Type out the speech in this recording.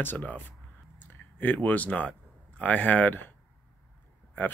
That's enough. It was not. I had